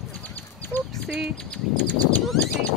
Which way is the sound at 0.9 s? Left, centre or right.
Centre.